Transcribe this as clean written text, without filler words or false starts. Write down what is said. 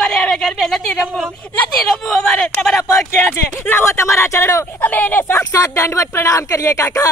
અરે હવે ગરબે નથી રમવું, નથી રમવું અમારે. તમારા પગ ક્યાં છે? લાવો તમારા ચરણો, અમે એને સાક્ષાત દંડવત પ્રણામ કરીએ કાકા.